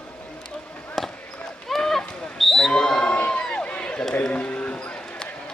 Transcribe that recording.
ไม่ว่า จะเป็น